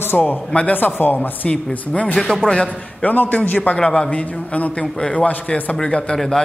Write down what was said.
Só, mas dessa forma, simples. Do mesmo jeito é o projeto. Eu não tenho um dia para gravar vídeo, eu não tenho, eu acho que essa obrigatoriedade.